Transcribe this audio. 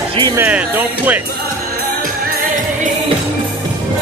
G-Man, don't quit.